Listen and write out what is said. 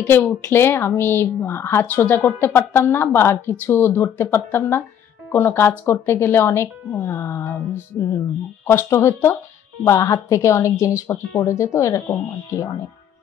থেকে উঠলে আমি হাত সোজা করতে পারতাম না বা কিছু ধরতে পারতাম না, কোনো কাজ করতে গেলে অনেক কষ্ট হতো বা হাত থেকে অনেক জিনিসপত্র পড়ে যেত, এরকম আর কি অনেক।